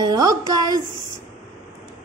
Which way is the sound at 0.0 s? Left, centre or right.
Centre.